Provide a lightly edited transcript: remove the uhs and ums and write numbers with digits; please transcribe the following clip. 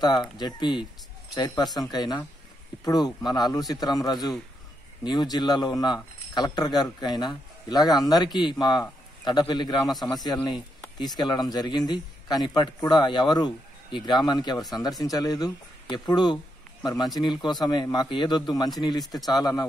ZP చైర్పర్సన్కైనా, ఇప్పుడు మన Alluri Sitaramaraju new జిల్లాలో ఉన్న కలెక్టర్ గారికైనా, ఇలాగ అందరికీ మా తడ్డపల్లి గ్రామ సమస్యల్ని తీసుకెళ్లడం జరిగింది. కానీ ఇప్పటికి కూడా ఎవరు ఈ గ్రామానికి ఎవరు సందర్శించలేదు. ఎప్పుడు మరి మంచినీళ్ళ కోసమే, మాకు ఏదొద్దు మంచినీళ్ళు ఇస్తే చాలన్న.